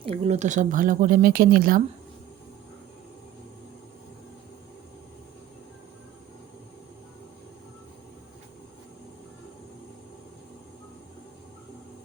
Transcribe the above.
এগুলো তো সব ভালো করে মেখে নিলাম।